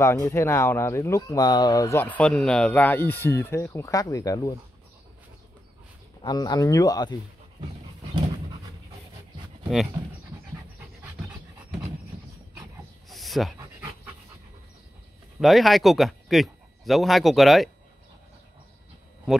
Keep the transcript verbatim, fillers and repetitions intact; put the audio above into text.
Vào như thế nào là đến lúc mà dọn phân ra y xì thế, không khác gì cả luôn. Ăn ăn nhựa thì. Này. Đấy, hai cục à, kinh, giấu hai cục ở đấy. Một.